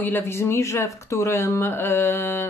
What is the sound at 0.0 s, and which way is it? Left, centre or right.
Speech, left.